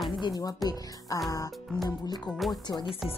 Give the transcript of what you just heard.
Nije niwape mnyambuliko wote wa jinsi.